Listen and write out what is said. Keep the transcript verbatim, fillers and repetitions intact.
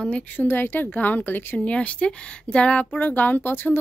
অনেক সুন্দর একটা গাউন কালেকশন নিয়ে আসছে। যারা আপুরা গাউন পছন্দ।